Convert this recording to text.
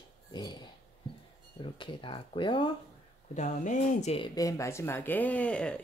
예, 이렇게 나왔고요. 그 다음에 이제 맨 마지막에.